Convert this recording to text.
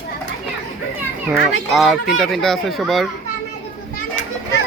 হ্যাঁ, আর তিনটা তিনটা আছে সবার।